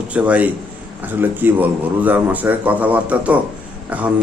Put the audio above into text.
হচ্ছে ভাই, আসলে কি বলবো, রোজার মাসের কথাবার্তা তো এখন।